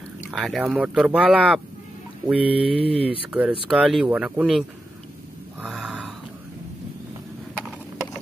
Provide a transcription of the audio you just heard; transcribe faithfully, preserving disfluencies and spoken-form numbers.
Ada motor balap. Wih, keren sekali, warna kuning. Wow.